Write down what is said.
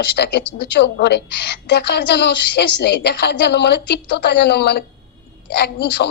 মানুষটাকে দু চোখ ভরে দেখার যেন শেষ নেই, দেখার যেন মানে তৃপ্ততা যেন মানে একদম।